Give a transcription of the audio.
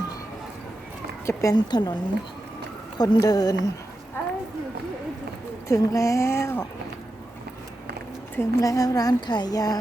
จะเป็นถนน คนเดิน ถึงแล้ว ถึงแล้วร้านขายยา